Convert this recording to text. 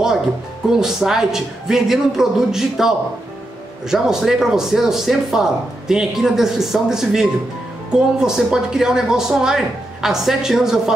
Com um site, vendendo um produto digital. Eu já mostrei para vocês, eu sempre falo, tem aqui na descrição desse vídeo, como você pode criar um negócio online. Há 7 anos eu faço.